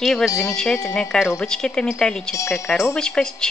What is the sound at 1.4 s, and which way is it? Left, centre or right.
Speech, centre.